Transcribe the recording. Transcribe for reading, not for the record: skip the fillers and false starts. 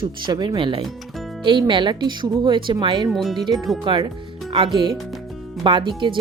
উৎসবের মেলায়। এই মেলাটি শুরু হয়েছে মায়ের মন্দিরে ঢোকার আগে বাঁদিকে যে।